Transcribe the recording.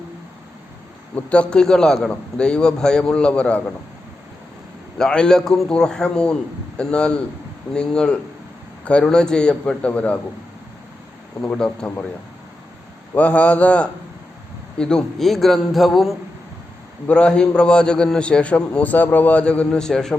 മുത്തഖികളാകണം, ദൈവഭയമുള്ളവരാകണം. ലഅല്ലക്കും തുർഹമൂൻ, എന്നാൽ നിങ്ങൾ കരുണ ചെയ്യപ്പെട്ടവരാകും. ഒന്നുകൂടെ അർത്ഥം പറയാം. വഹാദ, ഇതും ഈ ഗ്രന്ഥവും ഇബ്രാഹിം പ്രവാചകനു ശേഷം മൂസ പ്രവാചകനു ശേഷം.